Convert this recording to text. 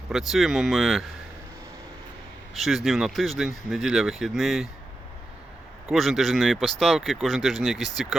Працюємо ми 6 днів на тиждень, неділя вихідний. Кожен тиждень нові поставки, кожен тиждень якісь цікаві.